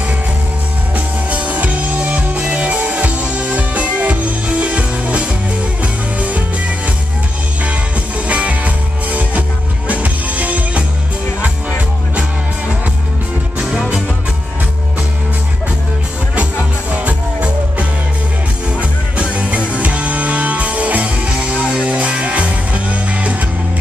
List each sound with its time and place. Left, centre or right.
0.9 s music: right
8.3 s music: right
16.9 s music: right